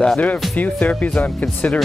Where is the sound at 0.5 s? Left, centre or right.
Left.